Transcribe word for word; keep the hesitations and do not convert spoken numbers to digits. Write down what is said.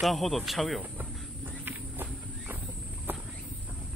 断歩道ちゃうよ。